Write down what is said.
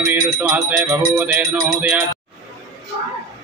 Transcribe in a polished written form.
దుష్టమహస్తే బభూవతే.